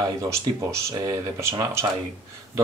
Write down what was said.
Hay dos tipos de personajes, o sea, hay dos.